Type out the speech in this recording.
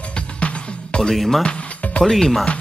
Kolyma, Kolyma.